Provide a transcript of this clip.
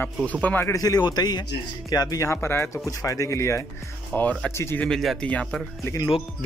आपको सुपरमार्केट इसीलिए होता ही है कि आदमी यहाँ पर आए तो कुछ फ़ायदे के लिए आए और अच्छी चीज़ें मिल जाती हैं यहाँ पर, लेकिन लोग।